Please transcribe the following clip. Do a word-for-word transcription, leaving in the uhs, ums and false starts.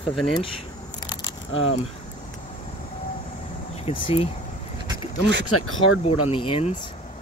Of an inch. Um, as you can see, it almost looks like cardboard on the ends.